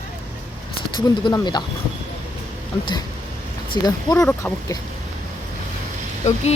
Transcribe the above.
그래서 두근두근합니다. 아무튼 지금 호로록 가볼게. 여기.